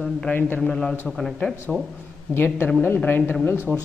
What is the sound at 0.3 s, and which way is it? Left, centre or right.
Speech, left.